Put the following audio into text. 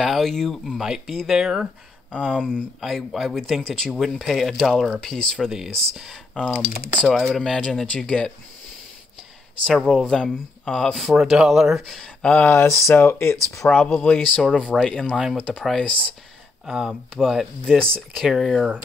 Value might be there. I would think that you wouldn't pay $1 a piece for these. So I would imagine that you get several of them for $1. So it's probably sort of right in line with the price. But this carrier